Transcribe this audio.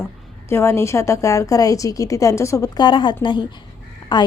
जेव्हा निशा तक्रार करायची की ती त्यांच्यासोबत का राहत नाही, आई.